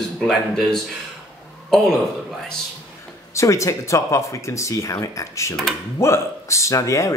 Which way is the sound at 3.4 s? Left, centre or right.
Left.